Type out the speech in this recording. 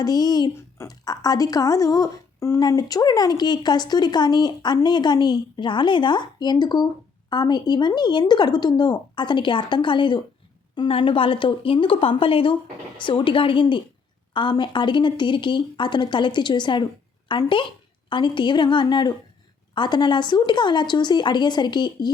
అది కాదు, నన్ను చూడడానికి కస్తూరి కానీ అన్నయ్య కానీ రాలేదా? ఎందుకు? ఆమె ఇవన్నీ ఎందుకు అడుగుతుందో అతనికి అర్థం కాలేదు. నన్ను వాళ్ళతో ఎందుకు పంపలేదు? సూటిగా అడిగింది. ఆమె అడిగిన తీరికి అతను తలెత్తి చూశాడు. అంటే? అని తీవ్రంగా అన్నాడు. అతను అలా సూటిగా అలా చూసి అడిగేసరికి.